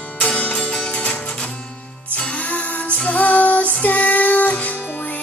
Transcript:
Time slows down.